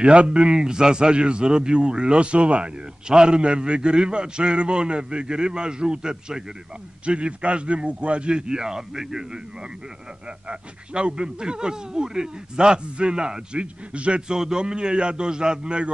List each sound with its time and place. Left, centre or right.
0.0 s a man's voice: right